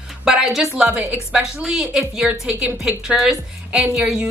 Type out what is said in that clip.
But I just love it, especially if you're taking pictures and you're